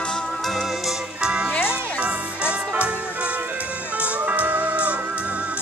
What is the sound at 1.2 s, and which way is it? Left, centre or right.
Music, centre.